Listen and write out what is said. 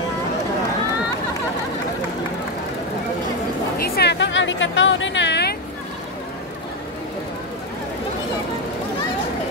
นิชาต้องอาริกาโต้ด้วยนะ